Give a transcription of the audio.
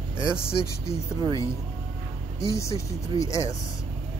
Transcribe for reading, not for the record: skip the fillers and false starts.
S63 E63S.